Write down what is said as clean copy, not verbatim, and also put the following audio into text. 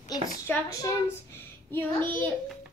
Instructions. You need.